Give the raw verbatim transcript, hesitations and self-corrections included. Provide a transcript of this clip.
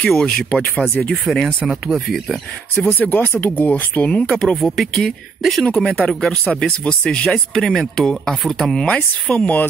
Que hoje pode fazer a diferença na tua vida. Se você gosta do gosto ou nunca provou piqui, deixe no comentário que eu quero saber se você já experimentou a fruta mais famosa.